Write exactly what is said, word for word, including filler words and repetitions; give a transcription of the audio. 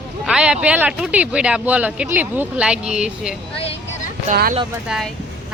આયા પેલા તૂટી પડ્યા, બોલો કેટલી ભૂખ લાગી છે. તો હાલો બધાય.